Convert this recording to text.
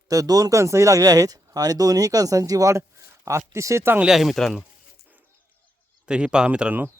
तर दोन कणसंही लागले आहेत आणि दोन्ही कणसांची वाढ अतिशय चांगली आहे मित्रांनो. तर ही पहा मित्रांनो.